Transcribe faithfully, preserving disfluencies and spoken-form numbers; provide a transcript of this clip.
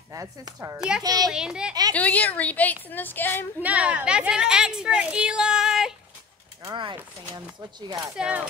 That's his turn. Do you have to land it? Do we get rebates in this game? No, no that's an X for Eli. All right, Sam's, what you got, So girl?